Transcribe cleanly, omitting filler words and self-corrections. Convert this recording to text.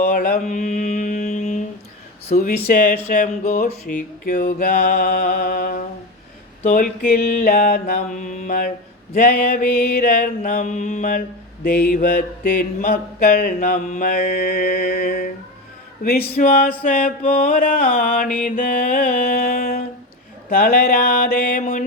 സുവിശേഷം ഘോഷിക്കുക. തോൽക്കില്ല നമ്മൾ, ജയവീരർ നമ്മൾ, ദൈവത്തിൻ മക്കൾ നമ്മൾ. വിശ്വാസ പോരാണിത്, തളരാതെ.